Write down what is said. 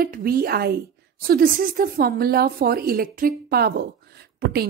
VI. So this is the formula for electric power. Potential.